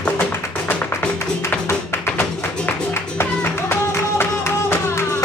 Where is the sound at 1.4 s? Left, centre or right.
Left.